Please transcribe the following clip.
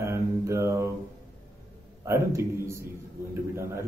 And I don't think he's going to be done.